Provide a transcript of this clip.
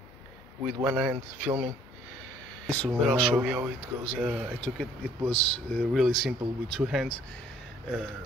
With one hand filming, so but I'll show you how it goes in. I took it. It was really simple with two hands.